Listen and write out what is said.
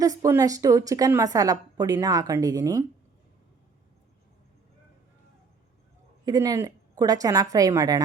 1 ಸ್ಪೂನಷ್ಟು ಚಿಕನ್ ಮಸಾಲ ಪುಡಿನ ಹಾಕೊಂಡಿದ್ದೀನಿ. ಇದನ್ನು ಕೂಡ ಚೆನ್ನಾಗಿ ಫ್ರೈ ಮಾಡೋಣ.